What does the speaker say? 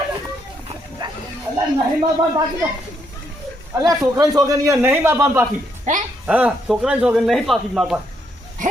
અલ્યા, નહીં માર પાન પાકીટ. અલ્યા, છોકરાની સોગન યાર, નહીં માર પાન પાકીટ. હે? હા, છોકરાની સોગન, નહીં પાકીટ માર પાન.